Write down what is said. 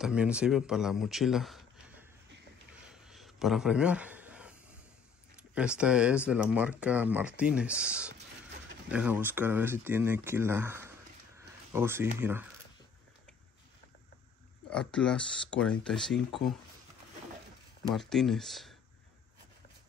También sirve para la mochila, para framear. Esta es de la marca Martínez. Deja buscar a ver si tiene aquí la... Oh, sí, mira. Atlas 45 Martínez.